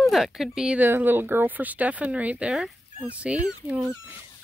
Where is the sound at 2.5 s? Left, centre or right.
Centre.